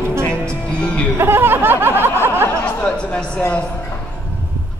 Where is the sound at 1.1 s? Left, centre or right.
Right.